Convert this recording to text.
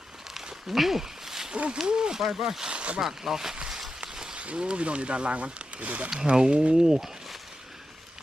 โอ้โหไปไปกลับบ้านเรา โอ้พี่น้องนี่ด้านล่างมันเดี๋ยวเดี๋ยว โอ้